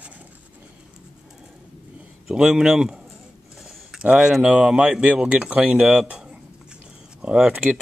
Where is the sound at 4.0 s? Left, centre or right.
Right.